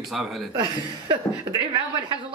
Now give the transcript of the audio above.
صعب بحال هادي. دعي معاهم الحاج.